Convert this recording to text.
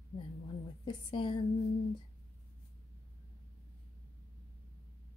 And then one with this end.